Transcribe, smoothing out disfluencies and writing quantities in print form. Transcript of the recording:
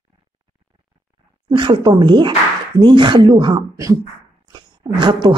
نخلطو مليح، يعني نخلوها نغطوها.